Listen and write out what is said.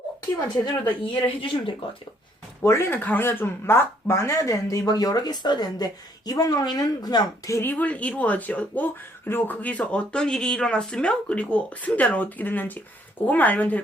키만 제대로 다 이해를 해주시면 될 것 같아요. 원래는 강의가 좀 막 많아야 되는데, 막 여러 개 써야 되는데, 이번 강의는 그냥 대립을 이루어지고 그리고 거기서 어떤 일이 일어났으며 그리고 승자는 어떻게 됐는지 그것만 알면 될.